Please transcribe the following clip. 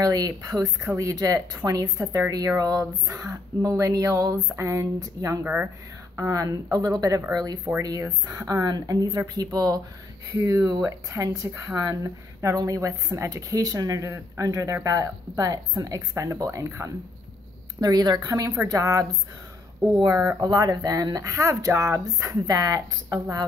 Post-collegiate 20s to 30-year-olds, millennials and younger, a little bit of early 40s. And these are people who tend to come not only with some education under their belt, but some expendable income. They're either coming for jobs, or a lot of them have jobs that allow